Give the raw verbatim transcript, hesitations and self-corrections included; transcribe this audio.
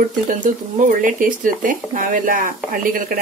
ತಿಂತಂತೂ ತುಂಬಾ ಒಳ್ಳೆ ಟೇಸ್ಟ್ ಇರುತ್ತೆ. ನಾವೆಲ್ಲ ಹಳ್ಳಿಗಳ ಕಡೆ.